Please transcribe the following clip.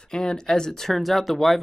And as it turns out, the